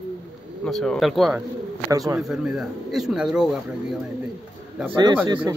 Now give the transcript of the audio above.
No sé, tal cual. Tal Es una enfermedad, es una droga prácticamente. La paloma yo creo.